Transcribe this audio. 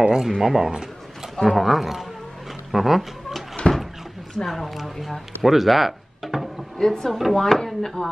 It's not all out yet. What is that? It's a Hawaiian.